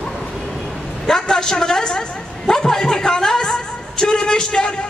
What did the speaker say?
Yaklaşımınız, bu politikanız çürümüştür.